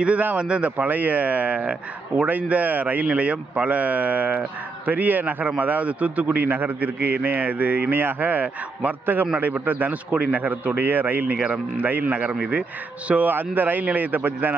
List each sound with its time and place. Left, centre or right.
0.0 s a man's voice: right
11.3 s a man's voice: centre